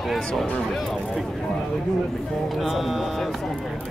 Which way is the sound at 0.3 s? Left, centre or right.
Centre.